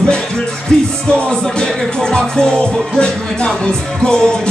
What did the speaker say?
Veteran. These stars are begging for my call, but brethren, I was called.